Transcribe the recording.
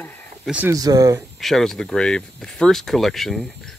This is Shadows of the Grave, the first collection.